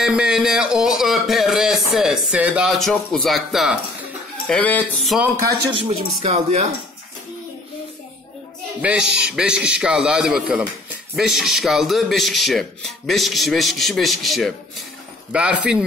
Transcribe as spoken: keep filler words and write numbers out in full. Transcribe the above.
M, N, O, Ö, P, R, S. S daha çok uzakta. Evet, son kaç yarışmacımız kaldı ya? Beş. Beş kişi kaldı. Hadi bakalım. Beş kişi kaldı. Beş kişi. Beş kişi, beş kişi, beş kişi. Berfin.